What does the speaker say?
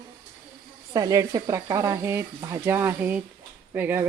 सॅलेडचे प्रकार आहेत, भाज्या आहेत वेगळ्या.